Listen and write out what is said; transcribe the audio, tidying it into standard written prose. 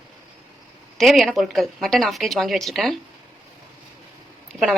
தேவையான பொருட்கள்: mutton half gauge வாங்கி வச்சுருக்கேன். இப்போ நான்